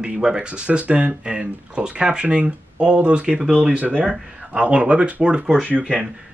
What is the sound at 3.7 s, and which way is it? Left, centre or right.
Speech, right.